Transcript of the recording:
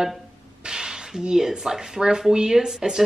years, like 3 or 4 years. It's just